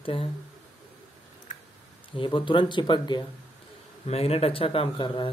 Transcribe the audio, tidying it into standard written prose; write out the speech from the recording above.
हैं ये वो तुरंत चिपक गया। मैग्नेट अच्छा काम कर रहा है।